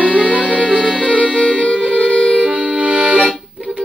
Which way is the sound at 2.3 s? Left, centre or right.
Right.